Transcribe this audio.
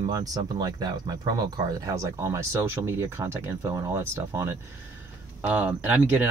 Months, something like that, with my promo card that has like all my social media contact info and all that stuff on it. And I'm getting